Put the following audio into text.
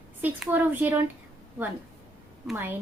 6 power of 0 అంటే 1 minus.